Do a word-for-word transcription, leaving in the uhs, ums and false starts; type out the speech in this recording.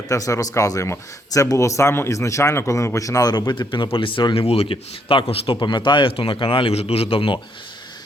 Те все розказуємо. Це було саме изначально, коли ми починали робити пінополістирольні вулики. Також, хто пам'ятає, хто на каналі вже дуже давно.